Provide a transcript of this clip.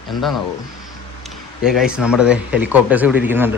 എന്താണാവോ? ഏ ഗൈസ്, നമ്മുടെ ഹെലികോപ്റ്റേഴ്സ് ഇവിടെ ഇരിക്കുന്നുണ്ട്.